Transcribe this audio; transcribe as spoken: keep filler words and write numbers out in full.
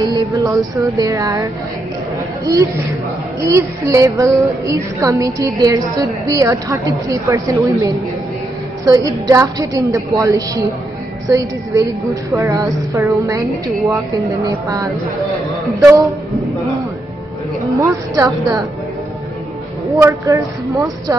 Level also there are each each level, each committee there should be a thirty-three percent women. So it drafted in the policy. So it is very good for us, for women to work in the Nepal. Though most of the workers, most of